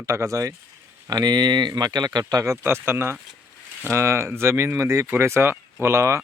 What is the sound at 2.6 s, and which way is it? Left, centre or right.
A man's voice, right.